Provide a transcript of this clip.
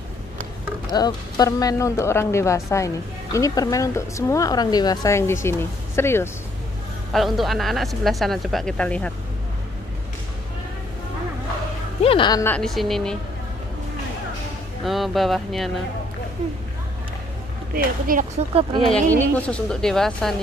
Permen untuk orang dewasa ini. Ini permen untuk semua orang dewasa yang di sini. Serius. Kalau untuk anak-anak sebelah sana coba kita lihat. Ini anak-anak di sini nih. Oh, bawahnya nah. Tapi aku tidak suka permen Iya, yang ini khusus untuk dewasa nih.